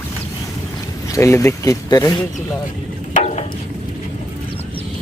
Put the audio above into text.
চাইলে দেখতে পারেন।